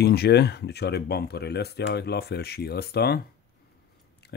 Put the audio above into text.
Deci are bumperele astea, la fel și ăsta.